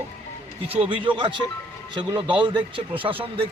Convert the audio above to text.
কিছু অভিযোগ আছে, সেগুলো দল দেখছে, প্রশাসন দেখছে।